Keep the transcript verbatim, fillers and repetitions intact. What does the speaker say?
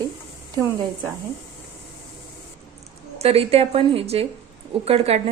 ठेवून घ्यायचं आहे. तर इथे आपण हे जे उकड काढण्या.